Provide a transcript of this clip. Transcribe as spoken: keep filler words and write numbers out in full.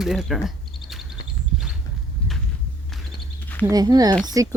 દે અટાણે. ને હે ને. શીકુ.